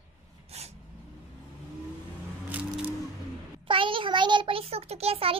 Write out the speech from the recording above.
Finally हमारी nail polish सूख चुकी है सारी।